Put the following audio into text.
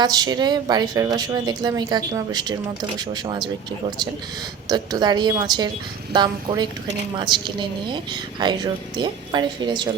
কাজ সেরে বাড়ি ফেরবার সময় দেখলাম এই কাকিমা বৃষ্টির মধ্যে বসে বসে মাছ বিক্রি করছেন। তো একটু দাঁড়িয়ে মাছের দাম করে একটুখানি মাছ কিনে নিয়ে হাই রোড দিয়ে বাড়ি ফিরে চলে।